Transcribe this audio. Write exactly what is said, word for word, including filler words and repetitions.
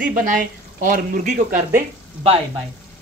बनाएं और मुर्गी को कर दें बाय बाय।